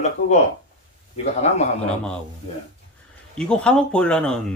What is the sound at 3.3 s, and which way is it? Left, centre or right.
Speech, centre.